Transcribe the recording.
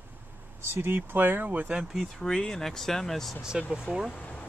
CD player with MP3 and XM, as I said before.